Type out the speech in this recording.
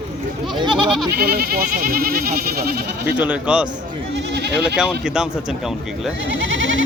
এগুলা বিটলের কস হবে, দুটি খাসির বাচ্চা। বিটলের কস। এগুলো কেমন কি দাম চাচ্ছেন, কেমন কি এগুলো?